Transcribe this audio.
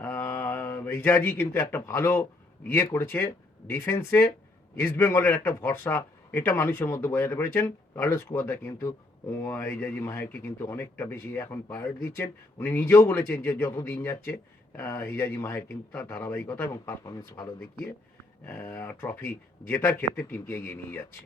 হিজাজি কিন্তু একটা ভালো ইয়ে করেছে ডিফেন্সে, ইস্টবেঙ্গলের একটা ভরসা এটা মানুষের মধ্যে বোঝাতে পেরেছেন। কার্লেস কুয়াদ্রাত কিন্তু হিজাজি মাহেরকে কিন্তু অনেকটা বেশি এখন প্রায়োরিটি দিচ্ছেন। উনি নিজেও বলেছেন যে যত দিন যাচ্ছে হিজাজি মাহের কিন্তু তার ধারাবাহিকতা এবং পারফরমেন্স ভালো দেখিয়ে ট্রফি জেতার ক্ষেত্রে টিমকে এগিয়ে নিয়ে যাচ্ছে।